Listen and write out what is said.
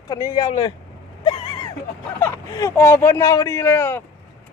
คันนี้ยับเลย อ๋อฝนมาพอดีเลยอ่ะ